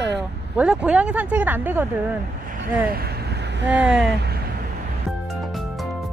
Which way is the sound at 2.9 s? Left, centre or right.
Right.